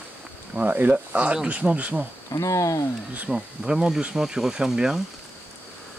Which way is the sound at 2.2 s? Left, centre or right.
Left.